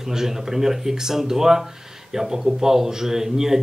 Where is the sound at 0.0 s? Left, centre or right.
Centre.